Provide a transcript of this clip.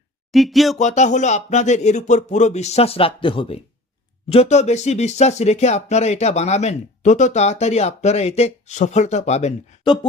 তৃতীয় কথা হলো আপনাদের এর উপর পুরো বিশ্বাস রাখতে হবে। যত বেশি বিশ্বাস রেখে আপনারা এটা বানাবেন, তত তাড়াতাড়ি আপনারা এতে সফলতা পাবেন। তো।